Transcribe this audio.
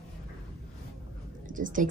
It just takes